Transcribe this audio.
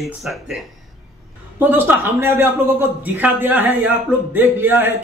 देख सकते हैं। तो दोस्तों हमने अभी आप लोगों को दिखा दिया है या आप लोग देख लिया है।